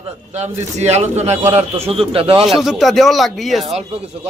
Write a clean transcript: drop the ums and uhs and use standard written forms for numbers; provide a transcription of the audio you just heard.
দাম দিচ্ছি, আলোচনা করার তো সুযোগটা দেওয়া লাগবে। সুযোগটা দেওয়া লাগবে, ইয়েস। অল্প কিছু।